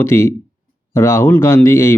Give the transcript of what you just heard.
রাহুল গান্ধী এই।